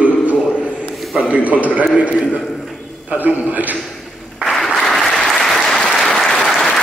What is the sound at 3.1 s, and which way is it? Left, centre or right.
Speech, right.